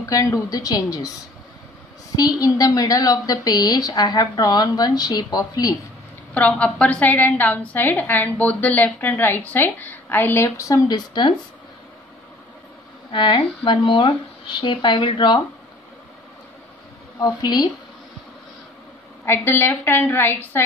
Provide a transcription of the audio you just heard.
You can do the changes. See, in the middle of the page I have drawn one shape of leaf from upper side and down side, and both the left and right side I left some distance. And one more shape I will draw of leaf. At the left and right side.